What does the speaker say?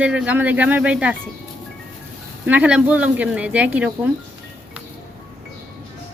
আমাদের গ্রামের বাড়িতে আছে। না খেলে আমি বললাম কেমনে যে একই রকম।